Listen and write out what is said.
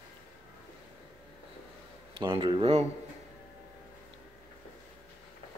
Laundry room.